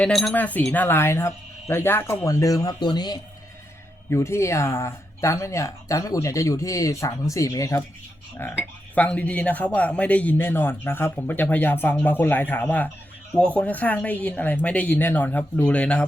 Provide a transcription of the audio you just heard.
ล่นได้ทั้งหน้าสีหน้าลายนะครับ ระยะก็เหมือนเดิมครับตัวนี้ อยู่ที่ จานไม่เนี่ยจานไม่อุดเนี่ยจะอยู่ที่3-4 เมตรครับ ฟังดีๆนะครับว่าไม่ได้ยินแน่นอนนะครับ ผมก็จะพยายามฟังบางคนหลายถามว่ากลัวคนข้างๆได้ยินอะไรไม่ได้ยินแน่นอนครับ ดูเลยนะครับ